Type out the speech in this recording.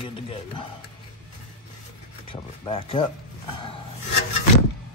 Good to go. Cover it back up.